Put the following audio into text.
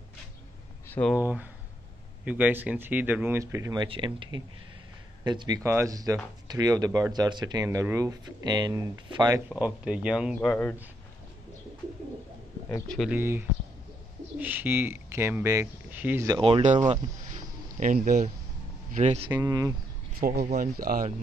So you guys can see the room is pretty much empty. That's because the three of the birds are sitting in the roof and five of the young birds, actually she came back, she's the older one, and the racing four ones are.